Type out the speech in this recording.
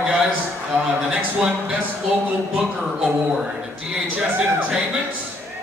Guys, the next one, Best Local Booker Award, DHS Entertainment.